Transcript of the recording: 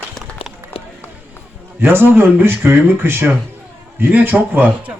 Yaza dönmüş köyümün kışı. Yine çok var.